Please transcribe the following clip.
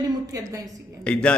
دی مٹھی ایداں ہی سی۔ ایداں۔